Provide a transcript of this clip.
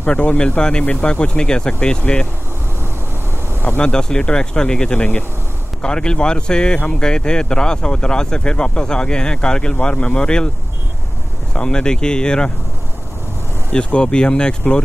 Petrol मिलता है नहीं मिलता कुछ नहीं कह सकते, इसलिए अपना 10 लीटर एक्स्ट्रा लेके चलेंगे। कारगिल वार से हम गए थे द्रास और द्रास से फिर वापस आ गए हैं कारगिल वार मेमोरियल। सामने देखिए ये रहा, जिसको अभी हमने एक्सप्लोर।